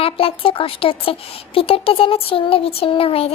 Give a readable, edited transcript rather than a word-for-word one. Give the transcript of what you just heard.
খারাপ লাগছে, কষ্ট হচ্ছে, ভিতরটা যেন ছিন্ন বিচ্ছিন্ন হয়ে।